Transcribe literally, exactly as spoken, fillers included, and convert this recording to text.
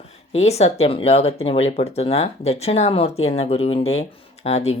ഈ സത്യം ലോകത്തിന് വെളിപ്പെടുത്തുന്ന ദക്ഷിണാമൂർത്തി എന്ന ഗുരുവിന്റെ ആ ദിവ്യ.